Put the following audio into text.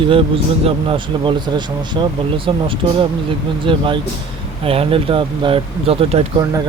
কীভাবে বুঝবেন যে আপনার আসলে বলেসারের সমস্যা? বলেসার নষ্ট হলে আপনি দেখবেন যে বাইক হ্যান্ডেলটা যত টাইট করেন না।